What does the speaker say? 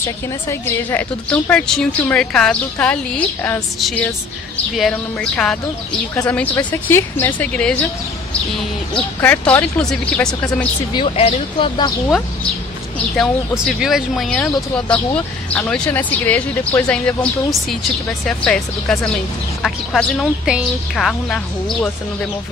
Aqui nessa igreja é tudo tão pertinho que o mercado tá ali, as tias vieram no mercado e o casamento vai ser aqui, nessa igreja. E o cartório, inclusive, que vai ser o casamento civil, é ali do outro lado da rua. Então o civil é de manhã do outro lado da rua, à noite é nessa igreja e depois ainda vão para um sítio que vai ser a festa do casamento. Aqui quase não tem carro na rua, você não vê movimento.